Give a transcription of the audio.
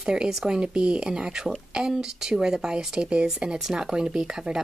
There is going to be an actual end to where the bias tape is, and it's not going to be covered up.